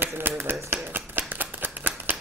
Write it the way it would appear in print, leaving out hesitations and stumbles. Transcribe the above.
In the reverse here.